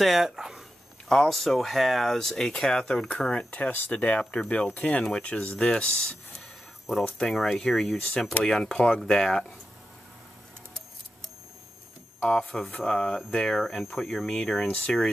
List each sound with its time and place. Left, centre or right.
0.0 s speech: centre
1.0 s speech: centre
3.4 s speech: left
7.2 s speech: centre
12.2 s speech: centre